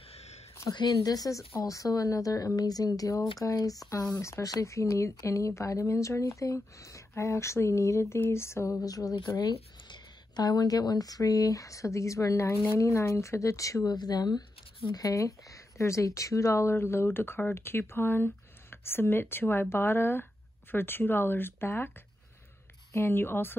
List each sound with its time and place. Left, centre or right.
0.7 s a woman's voice: left
8.8 s speech: left
13.9 s a woman's voice: left
22.9 s speech: left